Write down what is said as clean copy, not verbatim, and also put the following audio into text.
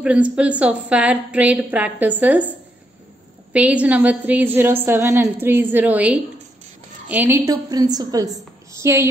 Principles of Fair Trade Practices, page number 307 and 308. Any two principles. Here.